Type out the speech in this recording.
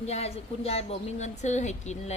คุณยายบ่มีเงินซื้อให้กินแล